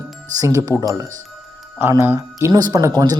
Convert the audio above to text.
Singapore dollars. ஆனால் invest பண்ண கொஞ்ச.